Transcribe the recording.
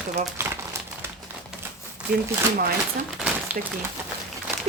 Він піднімається. Ось такий.